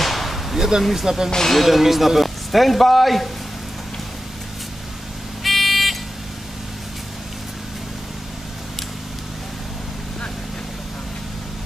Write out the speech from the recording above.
Jeden mis na pewno. Jeden mis na pewno. Stand by!